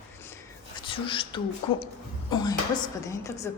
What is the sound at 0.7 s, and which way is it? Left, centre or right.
Whispering, centre.